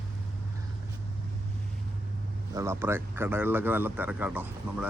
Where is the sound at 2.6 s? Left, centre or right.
Centre.